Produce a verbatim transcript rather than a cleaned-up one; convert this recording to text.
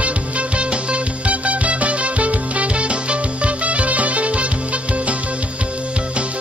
(no speech)